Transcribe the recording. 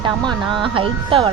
நான் ஹைட்டாக.